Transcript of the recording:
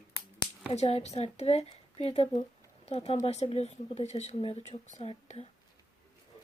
Acayip sertti ve bir de bu. Zaten başta biliyorsunuz bu da hiç açılmıyordu. Çok sertti.